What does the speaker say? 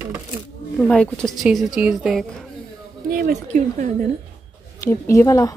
भाई कुछ अच्छी सी चीज़ देख। ये वैसे क्यूट बैग है ना। ये वाला।